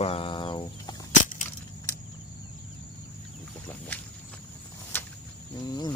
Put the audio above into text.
ปล่า อยู่จากหลังวะ